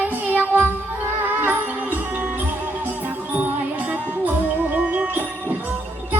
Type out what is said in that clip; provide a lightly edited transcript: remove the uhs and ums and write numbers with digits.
ยังหวัง จะคอยหัดถู ท่องจ